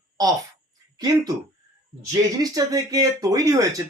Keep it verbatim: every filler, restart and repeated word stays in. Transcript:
Of. কিন্তু যে জিনিসটা থেকে তৈরি হয়েছে।